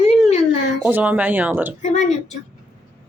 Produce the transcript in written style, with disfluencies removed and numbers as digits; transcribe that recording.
Elim yanar. O zaman ben yağlarım. Hayır, ben yapacağım.